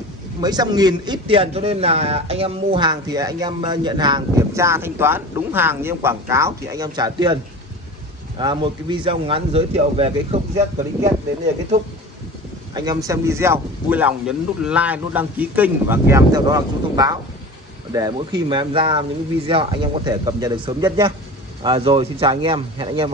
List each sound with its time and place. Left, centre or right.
0.4 s a man's voice: centre
8.4 s speech: centre
12.7 s a man's voice: centre